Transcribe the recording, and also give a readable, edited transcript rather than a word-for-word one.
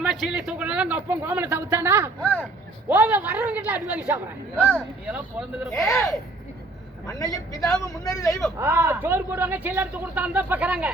அம்மா சீலை தூக்கணும், எங்க அப்பன் கோமனை தவித்தானா ஓவ வர்றவங்க கிட்ட அடி வாங்கி சாப்பிடுறேன். அன்னையும் பிதாவும் முன்னறி தெய்வம். சோறு போடுவாங்க, சீலை எடுத்து கொடுத்தான் தான் பக்கறாங்க.